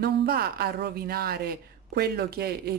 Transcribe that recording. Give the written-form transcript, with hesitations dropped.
Non va a rovinare quello che è il